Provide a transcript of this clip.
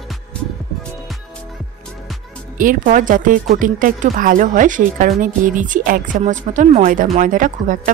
এরপর যাতে কোটিংটা একটু ভালো হয় সেই কারণে দিয়ে দিচ্ছি 1 চামচ মতন ময়দা। ময়দাটা খুব একটা